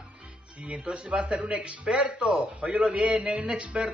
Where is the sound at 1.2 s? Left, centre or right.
Right.